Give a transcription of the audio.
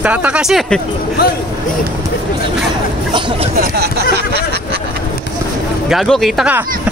Tataka siya eh. Gago, kita ka.